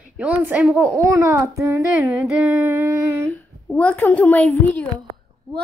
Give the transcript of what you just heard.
Jonas Emre Ohner. Dun, dun, dun. Welcome to my video.